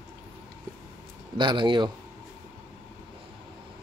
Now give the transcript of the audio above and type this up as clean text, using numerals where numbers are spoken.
ด้านหลังอยู่